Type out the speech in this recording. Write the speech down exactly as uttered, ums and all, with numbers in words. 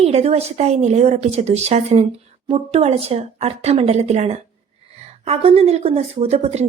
ഇടതുവശത്തായി നിലയുറപ്പിച്ച ദുശ്ശാസനൻ മുട്ടുവളച്ച് അർദ്ധമണ്ഡലത്തിലാണ്. അകന്നു നിൽക്കുന്ന സൂതപുത്രൻ.